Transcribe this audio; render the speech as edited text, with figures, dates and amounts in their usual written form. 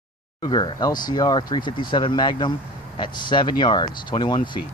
Ruger LCR 357 Magnum at 7 yards, 21 feet.